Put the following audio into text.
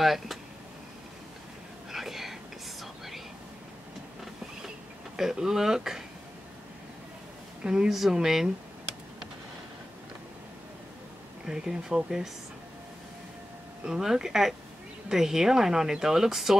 But I don't care. It's so pretty. Look. Let me zoom in. Better get in focus. Look at the hairline on it though. It looks so